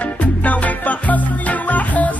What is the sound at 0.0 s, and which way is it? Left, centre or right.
Music, left.